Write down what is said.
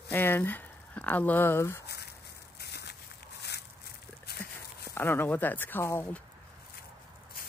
And I love, I don't know what that's called.